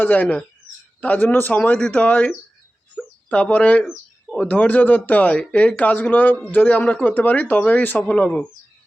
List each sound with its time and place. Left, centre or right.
0.0 s speech: left
2.9 s bird: left
4.4 s speech: left
8.0 s speech: centre